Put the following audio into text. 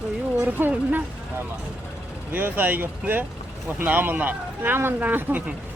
ஐயோ, ஒரு என்ன? ஆமாம், விவசாயிக்கு வந்து ஒரு நாமம் தான். நாமந்தான்.